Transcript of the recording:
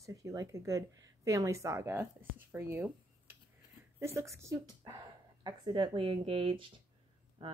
So if you like a good family saga, this is for you. This looks cute. Accidentally Engaged.